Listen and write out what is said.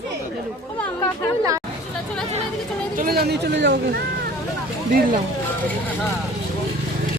চলে যাও, নিয়ে চলে যাও ওকে। দিলাম।